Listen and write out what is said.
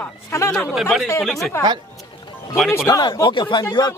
Sana nango. Bani colleague se. Bani colleague. No, no, okay, fine. You are